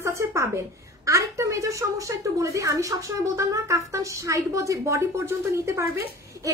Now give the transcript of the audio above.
আছে পাবেন। আরেকটা মেজর সমস্যা একটু বলে দিই, আমি সবসময় বলতাম না কাফতান 60 বডি পর্যন্ত নিতে পারবেন।